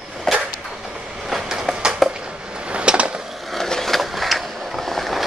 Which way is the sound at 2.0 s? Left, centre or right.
Centre.